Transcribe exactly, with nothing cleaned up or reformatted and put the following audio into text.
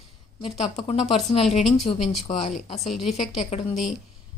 మీరు తప్పకుండా personal reading చూపించుకోవాలి. అసలు డిఫెక్ట్ ఎక్కడుంది?